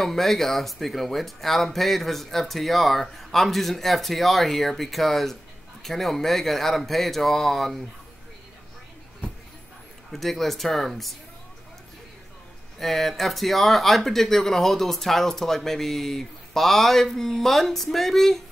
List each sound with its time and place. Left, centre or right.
0.0 s speech: centre
10.1 s speech: centre
12.7 s speech: centre